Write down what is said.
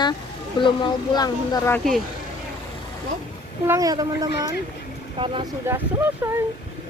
Belum mau pulang, bentar lagi. Pulang ya teman-teman, karena sudah selesai.